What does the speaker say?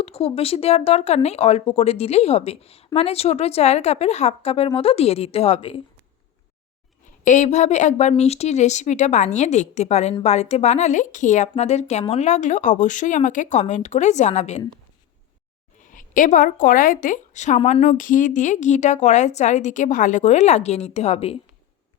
খুব বেশি দেওয়ার দরকার নেই, অল্প করে দিলেই হবে, মানে ছোট চায়ের কাপের হাফ কাপের মতো দিয়ে দিতে হবে। এইভাবে একবার মিষ্টির রেসিপিটা বানিয়ে দেখতে পারেন। বাড়িতে বানালে খেয়ে আপনাদের কেমন লাগলো অবশ্যই আমাকে কমেন্ট করে জানাবেন। এবার কড়াইতে সামান্য ঘি দিয়ে ঘিটা কড়াইয়ের চারিদিকে ভালো করে লাগিয়ে নিতে হবে।